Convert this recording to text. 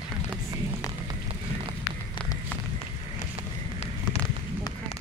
थांगासिनो। अखा।